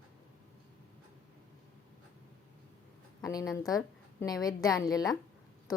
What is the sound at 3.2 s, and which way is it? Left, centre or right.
A woman's voice, centre.